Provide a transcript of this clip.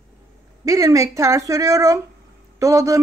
Bir ilmek ters örüyorum. Doladığım